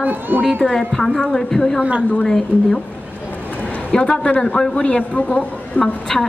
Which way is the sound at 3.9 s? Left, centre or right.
Left.